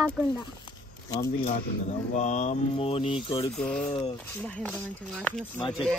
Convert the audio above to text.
Vomiting కాకుండా. వామ్మో నీ కొడుకు. మా చెట్టు.